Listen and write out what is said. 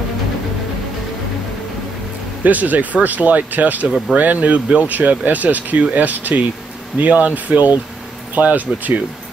This is a first light test of a brand new Bilchev SSQ-ST neon-filled plasma tube.